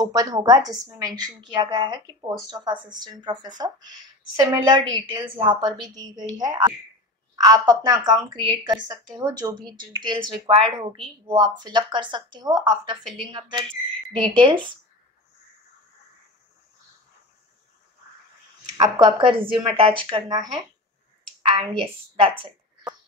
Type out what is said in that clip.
Open होगा जिसमें mention किया गया है कि post of assistant professor. Similar details यहाँ पर भी दी गई है। आप अपना अकाउंट क्रिएट कर सकते हो, जो भी डिटेल्स रिक्वायर्ड होगी वो आप फिलअप कर सकते हो। After filling up the details आपको आपका रिज्यूम अटैच करना है and yes, that's it.